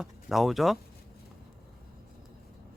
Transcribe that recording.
나오죠?